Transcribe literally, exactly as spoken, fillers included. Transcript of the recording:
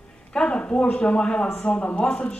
Cada posto é uma relação da nossa